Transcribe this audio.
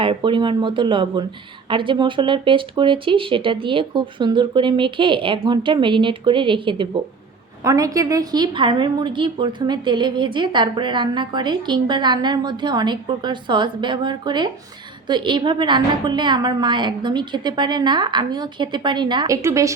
আর পরিমাণ মতো লবণ। আর যে মশলার পেস্ট করেছি সেটা দিয়ে খুব সুন্দর করে মেখে 1 ঘন্টা ম্যারিনেট করে রেখে দেব। অনেকে দেখি ফার্মের মুরগি প্রথমে তেলে ভেজে তারপরে রান্না করে, কিংবা রান্নার মধ্যে অনেক প্রকার সস ব্যবহার করে। তো এইভাবে রান্না করলে আমার মা একদমই খেতে পারে না, আমিও খেতে পারি না। একটু বেশি।